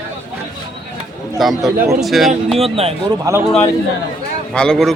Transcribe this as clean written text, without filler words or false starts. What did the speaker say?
দাম দর করছেন। নিয়ত নাই, গরু ভালো গরু আর কিনা নাই। ভালো গরু।